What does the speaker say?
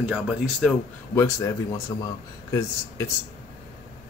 Job, but he still works there every once in a while because it's.